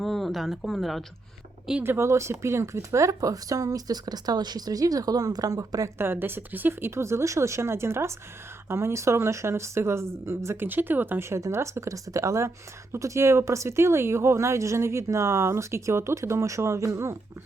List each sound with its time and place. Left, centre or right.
0.0 s speech: centre
1.8 s speech: right
6.0 s speech: right
10.7 s speech: right
11.2 s speech: right